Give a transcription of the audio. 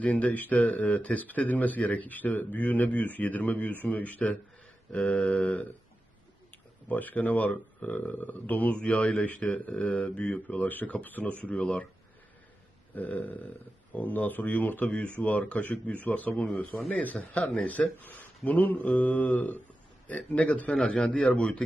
İşte tespit edilmesi gerek. İşte büyü ne büyüsü, yedirme büyüsü mü, işte başka ne var? Domuz yağıyla işte büyü yapıyorlar. İşte kapısına sürüyorlar. Ondan sonra yumurta büyüsü var, kaşık büyüsü var, sabun büyüsü var. Neyse, her neyse. Bunun negatif enerji, yani diğer boyuta.